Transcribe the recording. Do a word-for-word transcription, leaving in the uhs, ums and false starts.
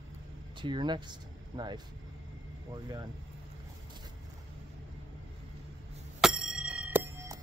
to your next knife or gun.